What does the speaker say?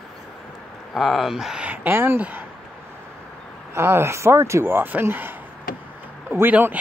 And far too often, we don't